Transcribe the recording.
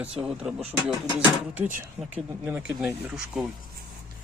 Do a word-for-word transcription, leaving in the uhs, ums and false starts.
Для цього треба, щоб його туди закрутити, накид... не накидний, ігрушковий.